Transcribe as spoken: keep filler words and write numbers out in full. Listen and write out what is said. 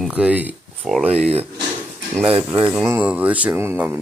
കൈ ഫോളോ ചെയ്യുക. നിങ്ങളുടെ അഭിപ്രായങ്ങളും നിർദ്ദേശങ്ങളും കമൻറ്റ്.